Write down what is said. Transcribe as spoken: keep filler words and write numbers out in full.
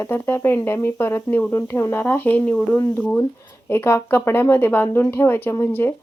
तर त्या पेंड्या मी परत निवडून ठेवणार आहे. निवडून धुवून एका कपड्यामध्ये बांधून ठेवायच्या, म्हणजे.